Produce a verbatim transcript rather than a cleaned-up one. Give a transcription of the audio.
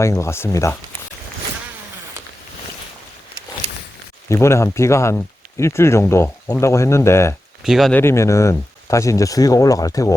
것 같습니다. 이번에 한 비가 한 일주일 정도 온다고 했는데 비가 내리면은 다시 이제 수위가 올라갈 테고.